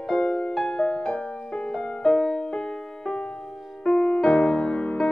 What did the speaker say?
(no speech)